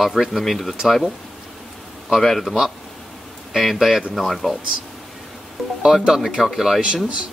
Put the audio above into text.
I've written them into the table, I've added them up, and they add the 9 volts. I've done the calculations.